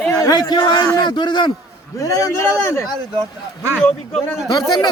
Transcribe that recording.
এই কেউ আইন না, ধরে দেন। ধরছেন না।